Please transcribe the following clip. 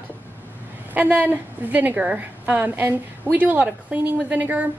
And then vinegar. And we do a lot of cleaning with vinegar.